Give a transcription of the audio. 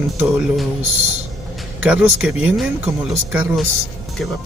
Tanto los carros que vienen como los carros que va.